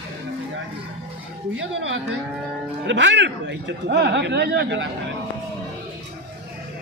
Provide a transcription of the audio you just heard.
ये दोनों हाथ है। अरे भाई रे। हाँ, हाँ।